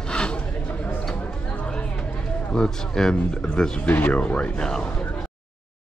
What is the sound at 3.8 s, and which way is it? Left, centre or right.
Speech, left.